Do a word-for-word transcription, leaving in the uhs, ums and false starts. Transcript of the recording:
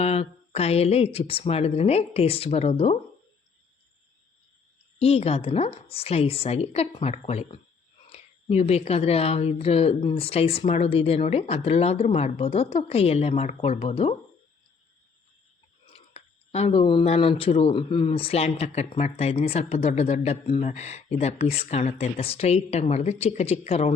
ಕಾಯಲ್ಲೇ ಈ chips ಮಾಡಿದ್ರೇ taste ಬರೋದು. ಈಗ ಅದನ್ನು ಸ್ಲೈಸಾಗಿ ಕಟ್ ಮಾಡ್ಕೊಳ್ಳಿ. ನೀವು ಬೇಕಾದರೆ ಇದ್ರ ಸ್ಲೈಸ್ ಮಾಡೋದಿದೆ ನೋಡಿ, ಅದರಲ್ಲಾದರೂ ಮಾಡ್ಬೋದು ಅಥವಾ ಕೈಯಲ್ಲೇ ಮಾಡ್ಕೊಳ್ಬೋದು. ಅದು ನಾನೊಂಚೂರು ಸ್ಲ್ಯಾಂಟಾಗಿ ಕಟ್ ಮಾಡ್ತಾಯಿದ್ದೀನಿ, ಸ್ವಲ್ಪ ದೊಡ್ಡ ದೊಡ್ಡ ಇದು ಪೀಸ್ ಕಾಣುತ್ತೆ ಅಂತ. ಸ್ಟ್ರೈಟಾಗಿ ಮಾಡಿದ್ರೆ ಚಿಕ್ಕ ಚಿಕ್ಕ ರೌಂಡ್.